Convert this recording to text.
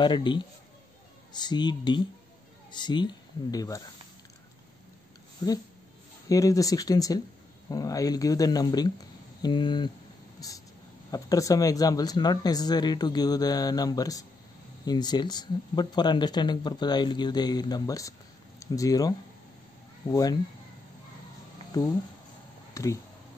Bar D, C D, C D bar. Okay, here is the 16 cell. I will give the numbering in after some examples. Not necessary to give the numbers in cells, but for understanding purpose I will give the numbers 0, 1, 2, 3.